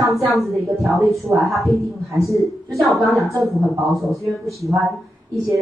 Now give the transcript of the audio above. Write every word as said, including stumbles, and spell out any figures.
像这样子的一个条例出来，它必定还是就像我刚刚讲，政府很保守，是因为不喜欢一些。